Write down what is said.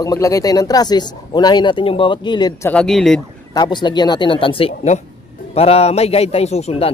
Pag maglagay tayo ng trusses, unahin natin yung bawat gilid, saka gilid, tapos lagyan natin ng tansi, no? Para may guide tayong susundan.